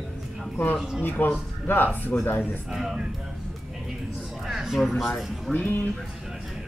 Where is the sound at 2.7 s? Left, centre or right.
Centre.